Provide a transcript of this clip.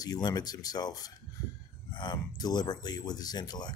He limits himself deliberately with his intellect.